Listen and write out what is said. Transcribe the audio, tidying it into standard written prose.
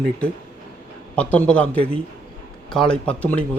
முன்னிட்டு 19ஆம் தேதி காலை 10 மணி முதல்.